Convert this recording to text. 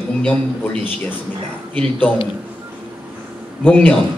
묵념 올리시겠습니다. 일동 묵념.